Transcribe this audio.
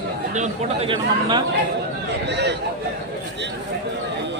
ಒಂದು ಫೋಟೋ ತೆಗಿಯೋಣ ನಮ್ಮನ್ನ.